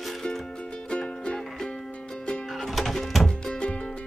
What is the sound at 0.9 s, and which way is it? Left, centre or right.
Music, centre.